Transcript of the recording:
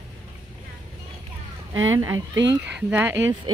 And I think that is